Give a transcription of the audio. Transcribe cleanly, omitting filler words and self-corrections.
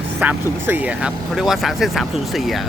304อะครับเขาเรียกว่าเส้น 304อ่ะ